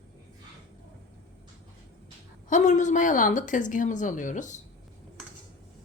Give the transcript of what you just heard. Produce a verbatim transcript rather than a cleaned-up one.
Hamurumuz mayalandı. Tezgahımıza alıyoruz.